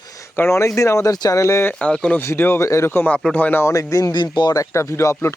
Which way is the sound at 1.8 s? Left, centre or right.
Centre.